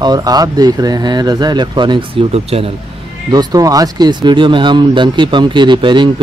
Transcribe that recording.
और आप देख रहे हैं रज़ा electronics YouTube channel. दोस्तों, आज के इस वीडियो में हम डंकी पंप की रिपेयरिंग।